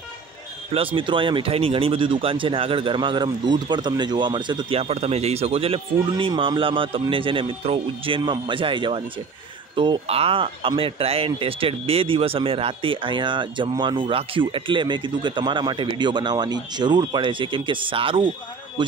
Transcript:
Plus મિત્રો, અહીંયા મીઠાઈની ઘણી બધી દુકાન છે અને આગળ ગરમા ગરમ દૂધ પણ તમને જોવા મળશે, તો ત્યાં પણ તમે જઈ શકો છો. એટલે ફૂડની મામલામાં તમને છે ને મિત્રો, ઉજ્જૈનમાં મજા આવી જવાની છે. તો આ અમે try and tested 2 દિવસ અમે રાતે અહીંયા જમવાનું રાખ્યું, એટલે મેં કીધું કે તમારા માટે વિડીયો બનાવવાની જરૂર પડે છે, કેમ કે સારું.